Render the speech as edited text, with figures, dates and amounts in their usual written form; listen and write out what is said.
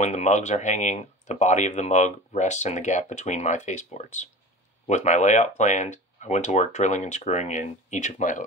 When the mugs are hanging, the body of the mug rests in the gap between my faceboards. With my layout planned, I went to work drilling and screwing in each of my hooks.